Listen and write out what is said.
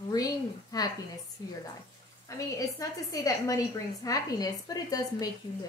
Bring happiness to your life. I mean, it's not to say that money brings happiness, but it does make you live.